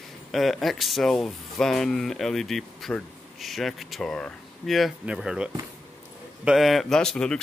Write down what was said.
Excelvan LED projector. Yeah, never heard of it. But that's what it looks